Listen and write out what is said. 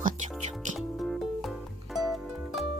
촉촉해.